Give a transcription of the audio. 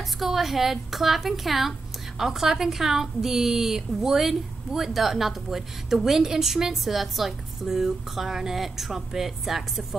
Let's go ahead, clap and count. I'll clap and count the wind instruments. So that's like flute, clarinet, trumpet, saxophone.